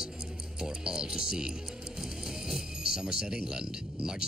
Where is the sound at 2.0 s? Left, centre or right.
Centre.